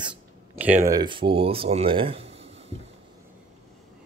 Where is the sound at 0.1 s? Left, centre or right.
Centre.